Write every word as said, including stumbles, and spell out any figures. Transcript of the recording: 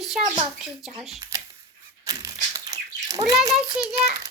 İşe bakacağız. Burada size.